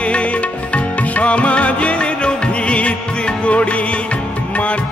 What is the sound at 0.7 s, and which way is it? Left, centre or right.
Music, left.